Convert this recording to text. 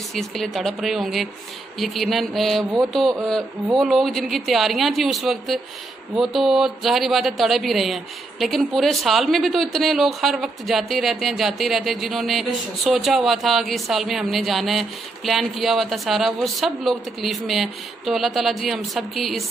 इस चीज़ के लिए तड़प रहे होंगे यकीनन। वो लोग जिनकी तैयारियां थी उस वक्त, वो तो ज़ाहिर बात है तड़प ही रहे हैं, लेकिन पूरे साल में भी तो इतने लोग हर वक्त जाते ही रहते हैं, जाते ही रहते हैं, जिन्होंने सोचा हुआ था कि इस साल में हमने जाना है, प्लान किया हुआ था सारा, वो सब लोग तकलीफ़ में हैं। तो अल्लाह ताला जी हम सब की इस।